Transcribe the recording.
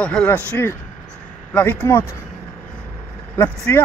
לשריר, לרקמות, לפציעה.